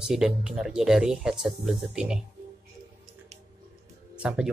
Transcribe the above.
Dan kinerja dari headset Bluetooth ini. Sampai jumpa.